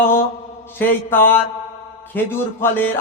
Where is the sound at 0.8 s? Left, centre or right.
Centre.